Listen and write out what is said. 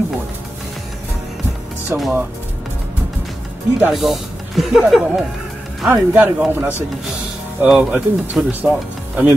Boy. So, you gotta go. You gotta go home. I don't even gotta go home, and I said you. I think Twitter stopped. I mean,